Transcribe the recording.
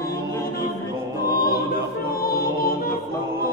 Tant de flancs, tant de flancs.